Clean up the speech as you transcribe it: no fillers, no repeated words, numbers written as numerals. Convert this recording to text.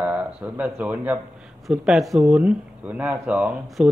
080ครับ 080 052